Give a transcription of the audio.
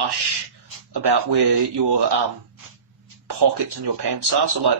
About where your pockets in your pants are. So like